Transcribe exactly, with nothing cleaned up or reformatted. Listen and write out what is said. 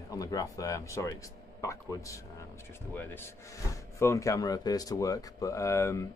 On the graph there, I'm sorry it's backwards, uh, that's just the way this phone camera appears to work, but um,